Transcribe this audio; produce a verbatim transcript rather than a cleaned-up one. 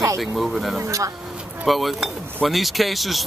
Anything moving in them. But when these cases.